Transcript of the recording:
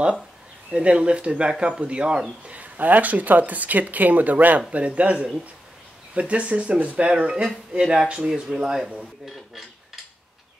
Up and then lift it back up with the arm. I actually thought this kit came with a ramp, but it doesn't. But this system is better if it actually is reliable.